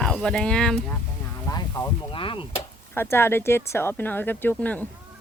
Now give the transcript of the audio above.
ข้าวบ่ได้งาม ยากไปหาหลายเขาบ่งาม ข้าวเจ้าได้7 สอบพี่น้องเอ้ยกับจุกหนึ่ง